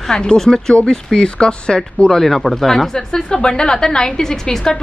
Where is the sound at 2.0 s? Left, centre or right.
Centre.